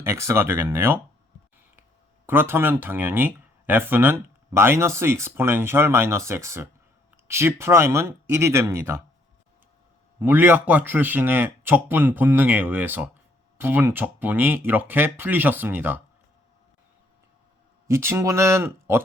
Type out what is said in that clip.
X가 되겠네요. 그렇다면 당연히 f는 마이너스 exponential 마이너스 x, g prime은 1이 됩니다. 물리학과 출신의 적분 본능에 의해서 부분 적분이 이렇게 풀리셨습니다. 이 친구는